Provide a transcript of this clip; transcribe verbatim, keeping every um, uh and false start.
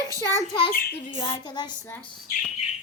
Şu an ters duruyor arkadaşlar.